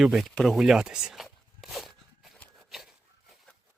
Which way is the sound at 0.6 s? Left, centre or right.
Centre.